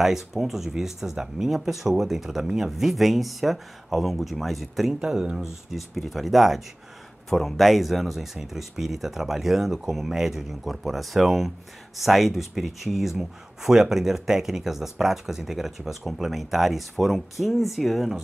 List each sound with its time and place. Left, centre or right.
0.0 s speech: centre
5.0 s speech: centre
5.4 s speech: centre